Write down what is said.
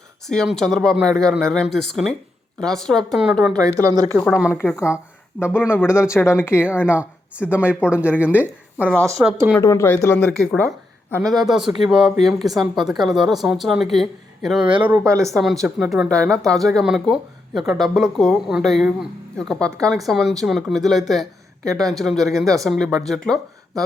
CM Chandrababu Naidu గారు నిర్ణయం తీసుకుని రాష్ట్ర వ్యాప్తంగా ఉన్నటువంటి రైతులందరికీ కూడా మనకి యొక్క డబ్బులను విడుదల చేయడానికి ఆయన సిద్ధమైపోవడం జరిగింది. మరి రాష్ట్ర వ్యాప్తంగా ఉన్నటువంటి రైతులందరికీ కూడా అన్నదాత సుఖీభవ, పిఎం కిసాన్ పథకాల ద్వారా సంవత్సరానికి 20,000 రూపాయలు ఇస్తామని చెప్పినటువంటి ఆయన తాజాగా మనకు ఈ యొక్క డబ్బులకు, అంటే ఈ యొక్క పథకానికి సంబంధించి మనకు నిధులైతే కేటాయించడం జరిగింది అసెంబ్లీ బడ్జెట్లో.